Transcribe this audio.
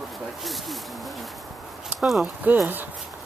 Oh, good.